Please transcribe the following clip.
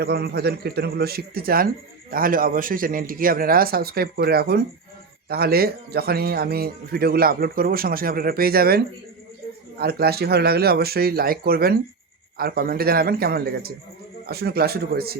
এরকম ভজন কীর্তনগুলো শিখতে চান, তাহলে অবশ্যই চ্যানেলটিকে আপনারা সাবস্ক্রাইব করে রাখুন। তাহলে যখনই আমি ভিডিওগুলো আপলোড করব সঙ্গে সঙ্গে আপনারা পেয়ে যাবেন। আর ক্লাসটি ভালো লাগলে অবশ্যই লাইক করবেন আর কমেন্টে জানাবেন কেমন লেগেছে। আসুন ক্লাস শুরু করছি।